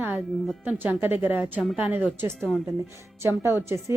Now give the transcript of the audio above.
మొత్తం చంక దగ్గర చెమట అనేది వచ్చేస్తూ ఉంటుంది. చెమట వచ్చేసి.